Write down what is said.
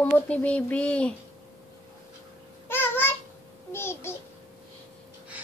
Kumot ni baby. Baby.